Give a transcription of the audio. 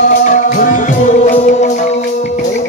Hari.